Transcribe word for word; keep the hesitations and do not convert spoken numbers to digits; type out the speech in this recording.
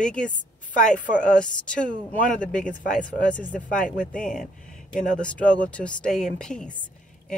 Biggest fight for us too, one of the biggest fights for us is the fight within, you know, the struggle to stay in peace.